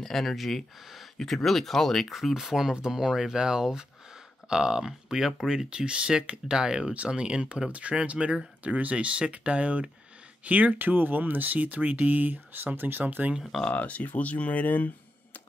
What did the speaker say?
Energy. You could really call it a crude form of the Moray valve. We upgraded to SiC diodes on the input of the transmitter. There is a SiC diode here, two of them, the C3D something something. See if we'll zoom right in.